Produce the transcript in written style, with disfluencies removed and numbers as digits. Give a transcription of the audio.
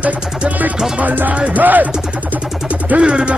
Then we come alive. Hey!